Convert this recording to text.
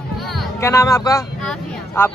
क्या नाम है आपका? आपका?